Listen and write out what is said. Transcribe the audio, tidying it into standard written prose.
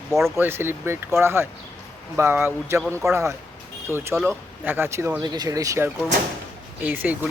বড় করে সেলিব্রেট করা হয় বা উদযাপন করা হয়। তো চলো দেখাচ্ছি তোমাদেরকে, সেটাই শেয়ার করবো। এই সেই।